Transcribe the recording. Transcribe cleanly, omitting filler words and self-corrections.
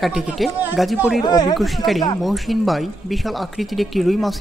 টিকিটে গাজীপুরের অভিজ্ঞ শিকারী মহসিন ভাই বিশাল আকৃতির একটি রুই মাছ।